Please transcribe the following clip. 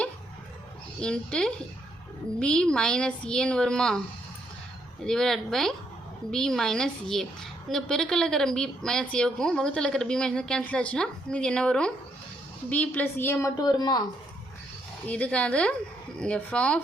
Into B minus ஏன்னு வருமா? Divide by B minus ஏ. இங்கே பெருக்கல் இருக்கிற பி மைனஸ் ஏவுக்கும் வகுத்தில் இருக்கிற B minus cancel ஆச்சுன்னா மீதி என்ன வரும்? B plus A மட்டும் வருமா? இதுக்காது எஃப் ஆஃப்.